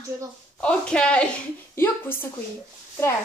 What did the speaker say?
Giuro. Ok, io ho questa qui. 3.